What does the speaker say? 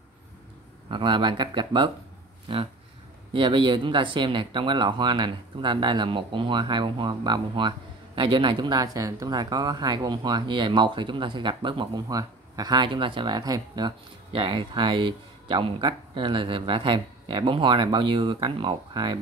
Hoặc là bằng cách gạch bớt. Bây giờ chúng ta xem này, trong cái lọ hoa này, chúng ta đây là một bông hoa, hai bông hoa, ba bông hoa. Ngay chỗ này chúng ta có hai cái bông hoa, như vậy một thì chúng ta sẽ gạch bớt một bông hoa, hoặc hai chúng ta sẽ vẽ thêm được. Vậy thầy chọn một cách là vẽ thêm. Vậy bông hoa này bao nhiêu cánh? 1 2.